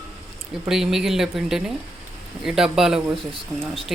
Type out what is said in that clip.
ఇప్పుడు ఈ మిగిలిన పిండిని ఈ డబ్బాలో పోసేసుకుందాం.